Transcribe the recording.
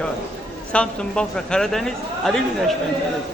Samsun, Bafra, Karadeniz, Ali Güneş bendeniz.